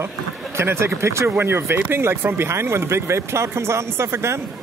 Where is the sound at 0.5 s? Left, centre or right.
Right.